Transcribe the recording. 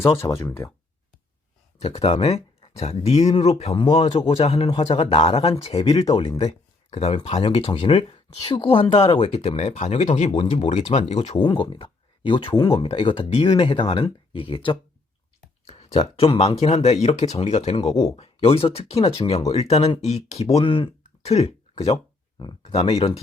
잡아주면 돼요. 자, 그 다음에 자, 니은으로 변모하고자 하는 화자가 날아간 제비를 떠올린대. 그 다음에 반역의 정신을 추구한다라고 했기 때문에 반역의 정신이 뭔지 모르겠지만 이거 좋은 겁니다. 이거 좋은 겁니다. 이거 다 니은에 해당하는 얘기겠죠? 자, 좀 많긴 한데 이렇게 정리가 되는 거고 여기서 특히나 중요한 거 일단은 이 기본 틀, 그죠? 그 다음에 이런